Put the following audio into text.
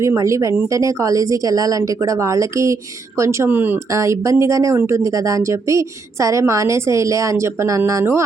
మళ్ళీ వెంటనే కాలేజీకి వెళ్ళాలంటే కూడా వాళ్ళకి కొంచెం ఇబ్బందిగానే ఉంటుంది కదా అని చెప్పి సరే మానేసేయలే అని చెప్పని అన్నాను.